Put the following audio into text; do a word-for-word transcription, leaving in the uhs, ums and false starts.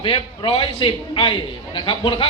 เวฟร้อยสิบไอนะครับมูลค่า